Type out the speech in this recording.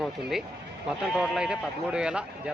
అవుతుంది. మొత్తం టోటల్ అయితే 13,000.